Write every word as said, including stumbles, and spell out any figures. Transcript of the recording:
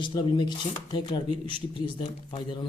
Çalıştırabilmek için tekrar bir üçlü prizden faydalanacağım.